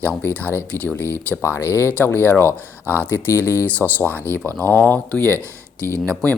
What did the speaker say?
ရောင်းပေးထားတဲ့ဗီဒီယိုလေးဖြစ်ပါတယ်။ကျောက်လေးကတော့သေးသေးလေးဆွာဆွာလေးပေါ့နော်။သူ့ရဲ့ဒီနှစ်ပွင့်။